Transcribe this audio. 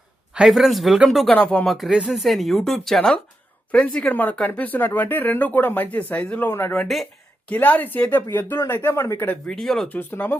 Hi friends, welcome to Gana Pharma Creations and YouTube channel. Friends, ఇక్కడ మనకు కనిపిస్తున్నటువంటి రెండు కూడా మంచి సైజులో ఉన్నటువంటి కిలారి సేద్యపు ఎద్దులను అయితే మనం ఇక్కడ వీడియోలో చూస్తున్నాము.